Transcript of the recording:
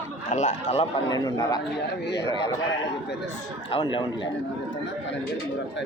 తల 12.5. చెప్పేది. అవునులే, అవునులే. 12,300.